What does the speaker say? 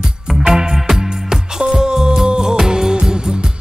Oh.